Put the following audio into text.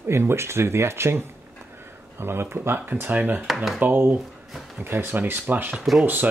in which to do the etching. I'm going to put that container in a bowl in case of any splashes, but also